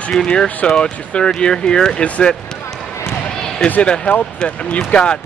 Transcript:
Junior, so it's your third year here. Is it a help that, I mean, you've got